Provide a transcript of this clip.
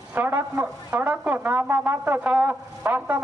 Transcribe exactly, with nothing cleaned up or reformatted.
सडक सडकको नाममा मात्र छ, वास्तवमा।